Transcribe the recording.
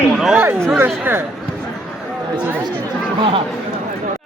এই, সুরেশকে।